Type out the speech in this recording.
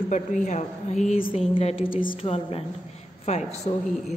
But he is saying that it is 12 and 5, so he